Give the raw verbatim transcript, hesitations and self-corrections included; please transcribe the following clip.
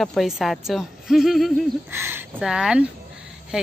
Ka pawisa chu chuan.